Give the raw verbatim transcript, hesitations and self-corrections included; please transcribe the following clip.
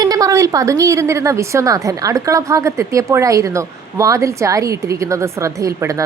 മറവിൽ പതുങ്ങിയിരുന്നിരുന്ന വിശ്വനാഥൻ അടുക്കള ഭാഗത്തെത്തിയപ്പോഴായിരുന്നു വാതിൽ ചാരിയിട്ടിരിക്കുന്നത് ശ്രദ്ധയിൽപ്പെടുന്നത്.